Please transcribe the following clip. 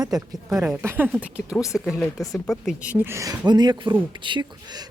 Знаєте, як підперед. Такі трусики, гляньте, симпатичні. Вони як в рубчик.